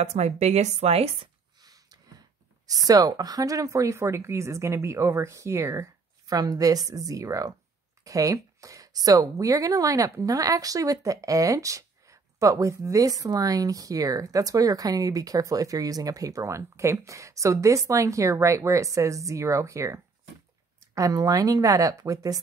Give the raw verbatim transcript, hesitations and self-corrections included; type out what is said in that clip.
That's my biggest slice. So a hundred forty-four degrees is gonna be over here from this zero, okay? So we are gonna line up not actually with the edge, but with this line here. That's where you're kind of need to be careful if you're using a paper one, okay? So this line here, right where it says zero here, I'm lining that up with this